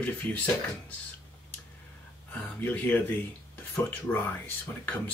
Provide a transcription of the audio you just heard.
Give it a few seconds. You'll hear the foot rise when it comes.